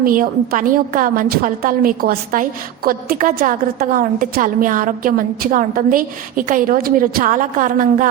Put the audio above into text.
మీ పని యొక్క మంచి ఫలితాలు మీకు వస్తాయి. కొద్దిగా జాగ్రత్తగా ఉంటే చాలు, మీ ఆరోగ్యం మంచిగా ఉంటుంది. ఇక ఈరోజు మీరు చాలా కారణంగా.